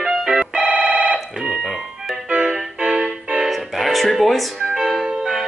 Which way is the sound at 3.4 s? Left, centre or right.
Centre.